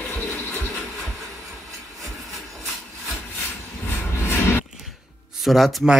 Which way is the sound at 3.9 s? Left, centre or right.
Left.